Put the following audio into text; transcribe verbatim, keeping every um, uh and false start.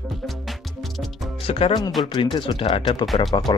Sekarang Umbul Brintik sudah ada beberapa.